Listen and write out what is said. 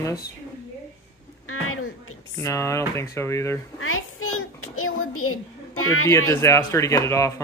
This? I don't think so. No, I don't think so either. I think it would be a bad It would be a disaster to get it off, huh?